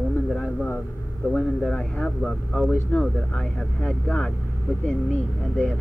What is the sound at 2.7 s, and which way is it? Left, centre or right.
Speech, left.